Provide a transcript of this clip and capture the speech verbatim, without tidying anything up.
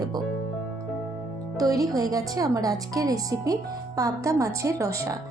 দেব। তৈরি হয়ে গেছে আমার আজকের রেসিপি পাবদা মাছের রসা।